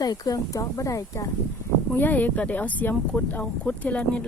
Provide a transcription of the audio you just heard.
ใส่เครื่องเจาะบ่ได้จ้ะ หมู่ยายเอก็ได้เอาเสียมขุดเอา ขุดทีละนิด